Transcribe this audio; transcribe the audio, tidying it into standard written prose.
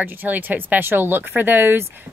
Utility tote special. Look for those.